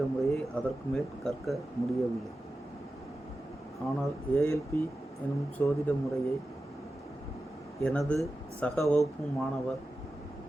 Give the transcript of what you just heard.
முறையை அதற்கு மேல் கற்க முடியவில்லை. ஆனால் ஏஎல்பி எனும் சோதிட முறையை எனது சக வகுப்பு மாணவர்.